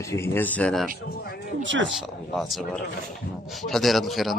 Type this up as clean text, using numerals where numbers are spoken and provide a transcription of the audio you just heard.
فيه يا سلام، ما شاء الله تبارك الرحمن. شحال داير هذا الخير؟